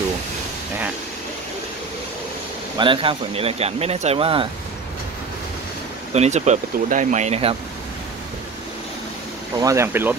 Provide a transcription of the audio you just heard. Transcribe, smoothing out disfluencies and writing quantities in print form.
ดูนะฮะ มาด้านข้างฝั่งนี้เลยกัน ไม่แน่ใจว่า ตัวนี้จะเปิดประตูได้ไหมนะครับ เพราะว่ายังเป็นรถ